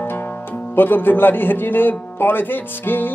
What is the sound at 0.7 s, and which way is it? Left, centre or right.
A man's voice, left.